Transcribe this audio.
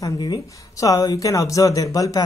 I am giving. So you can observe there bulb.